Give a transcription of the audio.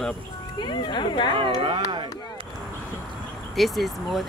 All right. This is more